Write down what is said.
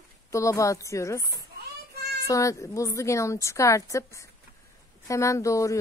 Dolaba atıyoruz. Sonra buzlu gene onu çıkartıp hemen doğruyoruz.